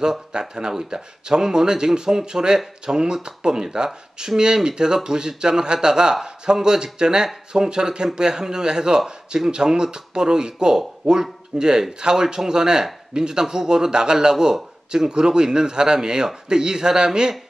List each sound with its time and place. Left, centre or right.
0.0 s a man's voice: centre